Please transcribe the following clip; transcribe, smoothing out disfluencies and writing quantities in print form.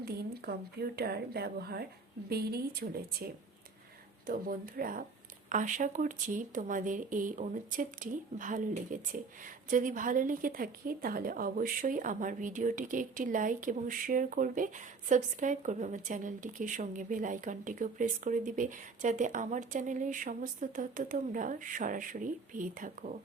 দিন কম্পিউটার ব্যবহার বেড়েই চলেছে। তো বন্ধুরা, আশা করছি তোমাদের এই অনুচ্ছেদটি ভালো লেগেছে। যদি ভালো লেগে থাকে তাহলে অবশ্যই আমার ভিডিওটিকে একটি লাইক এবং শেয়ার করবে, সাবস্ক্রাইব করবে আমার চ্যানেলটিকে, সঙ্গে বেল আইকনটিকেও প্রেস করে দিবে, যাতে আমার চ্যানেলের সমস্ত তথ্য তোমরা সরাসরি পেয়ে থাকো।